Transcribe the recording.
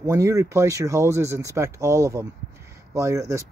When you replace your hoses, inspect all of them while you're at this